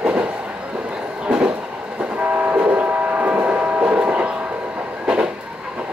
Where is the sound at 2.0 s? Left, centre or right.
Right.